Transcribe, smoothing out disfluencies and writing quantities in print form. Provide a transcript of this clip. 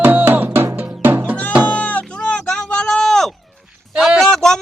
સુનો સુનો ગામ વાલો, આપણા.